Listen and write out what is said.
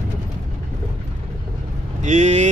E.